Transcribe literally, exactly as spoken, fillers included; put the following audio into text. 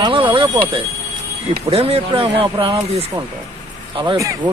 ప్రాణాలు అలాగే పోతాయి. ఇప్పుడే మీరు మా ప్రాణాలు తీసుకుంటాం. అలాగే.